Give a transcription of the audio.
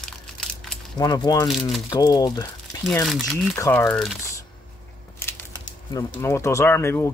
One of one gold PMG cards. I don't know what those are. Maybe we'll